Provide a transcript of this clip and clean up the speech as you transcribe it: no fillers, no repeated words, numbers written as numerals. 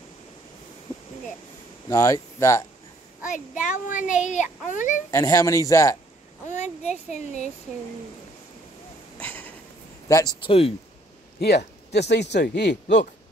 This. No, that. Oh, that one. I want. And how many's that? I want this and this and this. That's two. Here, just these two. Here, look.